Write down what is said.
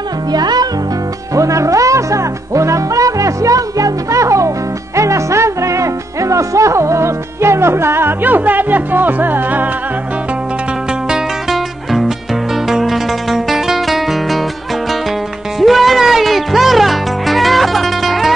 Manantial, una rosa, una progresión de antojo en la sangre, en los ojos y en los labios de mi esposa. ¡Suena guitarra!